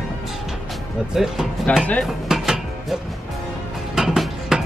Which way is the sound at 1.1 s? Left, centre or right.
Centre.